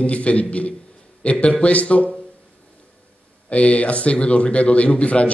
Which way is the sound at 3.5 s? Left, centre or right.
Left.